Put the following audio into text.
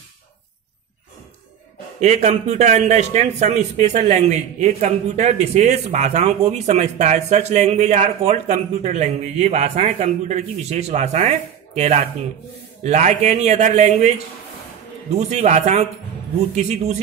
A computer understand some special language. एक computer विशेष भाषाओं को भी समझता है। Such language are called computer language. ये भाषाएं कंप्यूटर की विशेष भाषाएं कहलाती हैं। Like any other language, दूसरी भाषाओं किसी दूसरी।